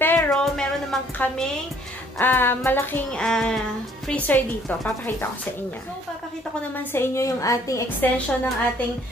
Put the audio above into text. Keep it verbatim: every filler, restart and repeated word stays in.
Pero, meron naman kaming uh, malaking uh, freezer dito. Papakita ko sa inyo. So, papakita ko naman sa inyo yung ating extension ng ating